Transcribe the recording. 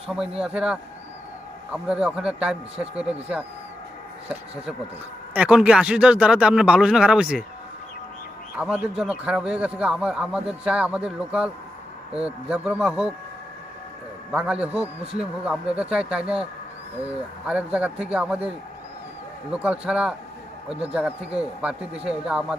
সময় নিয়ে আসে না, আমরা ওখানে টাইম শেষ করে দিছে, শেষের পথে। এখন কি আশিস দাস দ্বারাতে আপনার ভালো হয়েছে না খারাপ হয়েছে? আমাদের জন্য খারাপ হয়ে গেছে। আমাদের চাই আমাদের লোকাল দেববর্মা হোক, বাঙালি হোক, মুসলিম হোক, আমরা এটা চাই। তাই না আরেক জায়গার থেকে আমাদের লোকাল ছাড়া অন্য জায়গার থেকে বাড়তি দিছে, এটা আমাদের।